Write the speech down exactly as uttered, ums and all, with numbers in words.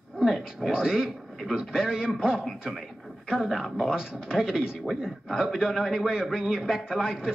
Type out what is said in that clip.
Next, boss. You see, it was very important to me. Cut it out, boss. Take it easy, will you? I hope we don't know any way of bringing it back to life this